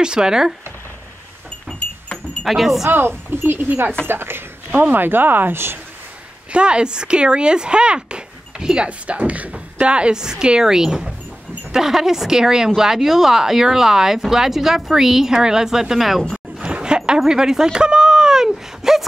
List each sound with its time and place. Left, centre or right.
0.0 s a woman's voice: centre
1.7 s a sound: centre
2.4 s speech: centre
2.9 s speech: right
4.1 s a woman's voice: right
4.7 s speech: right
6.5 s a woman's voice: right
8.8 s a woman's voice: right; by 16.3 s centre
16.6 s a sound: right; by 19.0 s centre